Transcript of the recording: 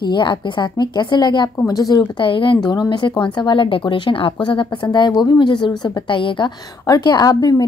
की है आपके साथ में। कैसे लगे आपको मुझे ज़रूर बताइएगा। इन दोनों में से कौन सा वाला डेकोरेशन आपको ज़्यादा पसंद आया वो भी मुझे ज़रूर से बताइएगा। और क्या आप भी मेरे